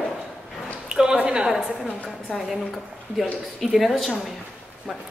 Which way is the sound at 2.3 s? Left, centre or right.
Centre.